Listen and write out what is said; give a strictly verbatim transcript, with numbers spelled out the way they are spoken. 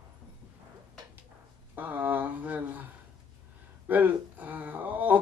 Uh, well, well, uh,